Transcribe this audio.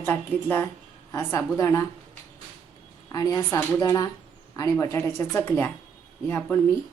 ताटलीतला हा साबुदाणा आणि हा साबुदाणा आणि बटाट्याच्या चकल्या ह्या पण मी.